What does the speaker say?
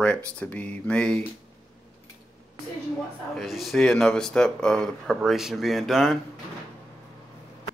Wraps to be made. As you see, another step of the preparation being done.